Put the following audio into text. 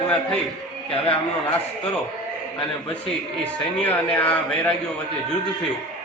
થઈ કે હવે આમનો નાશ કરો. અને પછી એ સૈન્ય અને આ વૈરાગીઓ વચ્ચે યુદ્ધ થયું.